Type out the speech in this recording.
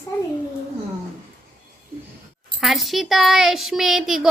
Harshita యష్మేతి.